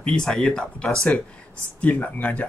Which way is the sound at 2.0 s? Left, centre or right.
Left.